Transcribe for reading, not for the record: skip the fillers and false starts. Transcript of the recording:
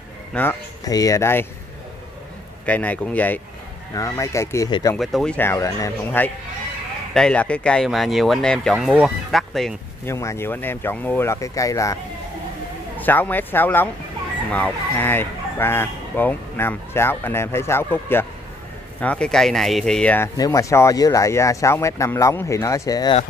Nó thì đây, cây này cũng vậy. Đó, mấy cây kia thì trong cái túi xào rồi anh em không thấy. Đây là cái cây mà nhiều anh em chọn mua đắt tiền, nhưng mà nhiều anh em chọn mua là cái cây là 6m6 lóng, 1 2 3 4 5 6, anh em thấy 6 khúc chưa? Đó, cái cây này thì nếu mà so với lại 6m5 lóng thì nó sẽ